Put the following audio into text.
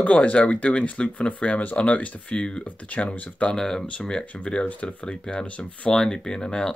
Guys, how are we doing? It's Luke from the Three Hammers. I noticed a few of the channels have done some reaction videos to the Felipe Anderson finally being announced.